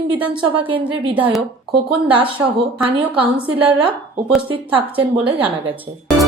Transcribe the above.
বিধানসভা কেন্দ্রের বিধায়ক খোকন দাস সহ স্থানীয় কাউন্সিলররা উপস্থিত থাকছেন বলে জানা গেছে।